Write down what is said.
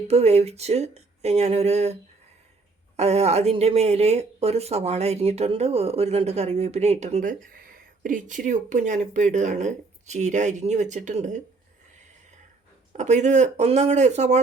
ഇപ്പോൾ വേവിച്ച് ഞാനൊരു അതിന്റെ മേലെ ഒരു സവാള അരിഞ്ഞിട്ടുണ്ട്, ഒരു തണ്ട് കറിവേപ്പില ഇട്ടിട്ടുണ്ട്, ഒരു ഇച്ചിരി ഉപ്പ് ഞാനിപ്പോൾ ഇടുകയാണ്. ചീര അരിഞ്ഞ് വെച്ചിട്ടുണ്ട്. അപ്പോൾ ഇത് ഒന്നങ്ങോട്ട് സവാള.